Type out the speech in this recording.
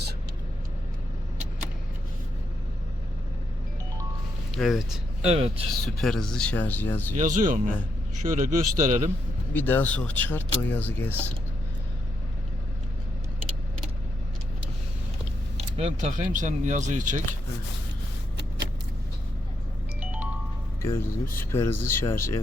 Evet. Evet. Süper hızlı şarj yazıyor. Yazıyor mu? Evet. Şöyle gösterelim. Bir daha sok çıkart da o yazı gelsin. Ben takayım, sen yazıyı çek. Evet. Gördüğünüz gibi süper hızlı şarj. Evet.